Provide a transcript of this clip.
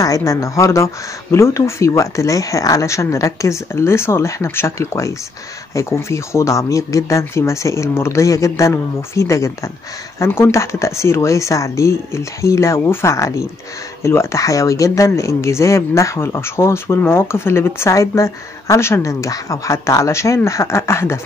ساعدنا النهاردة بلوتو في وقت لاحق علشان نركز لصالحنا بشكل كويس. هيكون في خوض عميق جدا في مسائل مرضية جدا ومفيدة جدا. هنكون تحت تأثير واسع للحيلة وفعالين. الوقت حيوي جدا لانجذاب نحو الأشخاص والمواقف اللي بتساعدنا علشان ننجح أو حتى علشان نحقق أهدافنا.